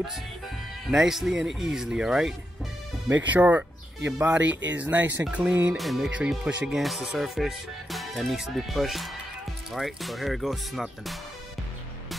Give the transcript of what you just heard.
Nicely and easily, all right? Make sure your body is nice and clean and make sure you push against the surface that needs to be pushed. All right, so here it goes, nothing.